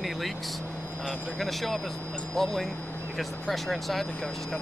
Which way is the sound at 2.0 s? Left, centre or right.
Left.